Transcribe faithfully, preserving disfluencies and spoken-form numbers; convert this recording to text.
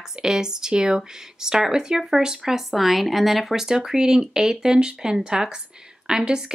Is to start with your first press line, and then if we're still creating eighth inch pin tucks, I'm just